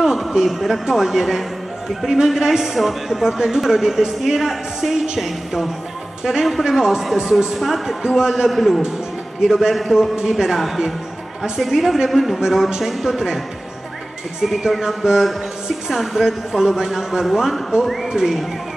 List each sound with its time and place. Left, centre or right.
0.0 s a sound: centre
0.5 s speech: centre
7.5 s speech: centre
8.2 s speech: centre
8.5 s speech: centre
9.4 s speech: centre
12.4 s speech: centre
14.4 s speech: centre
16.6 s speech: centre